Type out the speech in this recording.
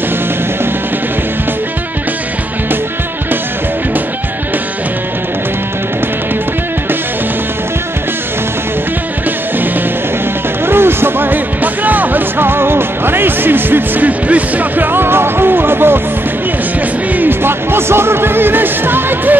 Růžovej pak náhled skal, a nejsi vždycky Liška král. Na úlevu ještě spíš, pak pozor, dej, než naletí.